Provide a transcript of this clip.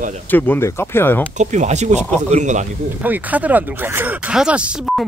가자. 저게 뭔데? 카페야 형? 커피 마시고 싶어서 그런 건 아니고 형이 카드를 안 들고 왔어. 가자 씨발.